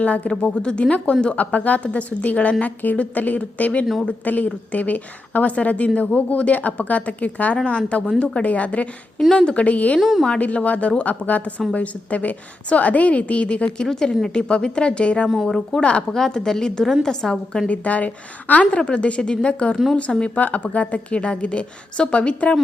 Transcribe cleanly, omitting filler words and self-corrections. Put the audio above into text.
ಆಗಿರಬಹುದು, ದಿನಕ್ಕೊಂದು ಅಪಘಾತದ ಸುದ್ದಿಗಳನ್ನು ಕೇಳುತ್ತಲೇ ಇರುತ್ತೇವೆ, ನೋಡುತ್ತಲೇ ಇರುತ್ತೇವೆ. ಅವಸರದಿಂದ ಹೋಗುವುದೇ ಅಪಘಾತಕ್ಕೆ ಕಾರಣ ಅಂತ ಒಂದು ಕಡೆಯಾದರೆ, ಇನ್ನೊಂದು ಕಡೆ ಏನೂ ಮಾಡಿಲ್ಲವಾದರೂ ಅಪಘಾತ ಸಂಭವಿಸುತ್ತವೆ. ಸೊ ಅದೇ ರೀತಿ ಇದೀಗ ಕಿರುತೆರೆ ನಟಿ ಪವಿತ್ರ ಜಯರಾಮ್ ಅವರು ಕೂಡ ಅಪಘಾತದಲ್ಲಿ ದುರಂತ ಸಾವು ಕಂಡಿದ್ದಾರೆ. ಆಂಧ್ರ ಪ್ರದೇಶದಿಂದ ಕರ್ನೂಲ್ ಸಮೀಪ ಅಪಘಾತಕ್ಕೀಡಾಗಿದೆ. ಸೊ ಪವಿತ್ರ.